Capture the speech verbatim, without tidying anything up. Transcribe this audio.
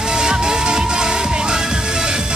He's not moving, he's not moving, he's not moving.